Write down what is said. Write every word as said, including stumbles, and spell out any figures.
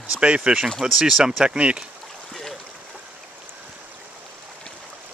Spey fishing. Let's see some technique. Yeah.